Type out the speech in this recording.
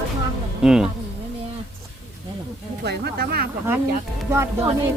อืม ข่อยเขาจะมา ยอดนี่